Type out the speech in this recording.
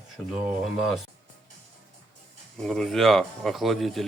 Чудового настрою. Друзья, охладитель.